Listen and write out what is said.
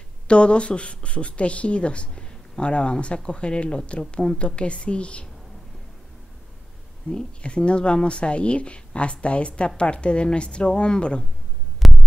todos sus tejidos. Ahora vamos a coger el otro punto que sigue, ¿sí? Y así nos vamos a ir hasta esta parte de nuestro hombro.